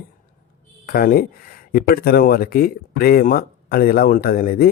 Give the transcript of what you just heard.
కానీ ఇప్పటి తరం వారికి ప్రేమ అనేది ఎలా ఉంటుంది అనేది.